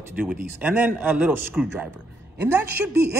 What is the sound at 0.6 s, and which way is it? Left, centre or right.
Speech, right.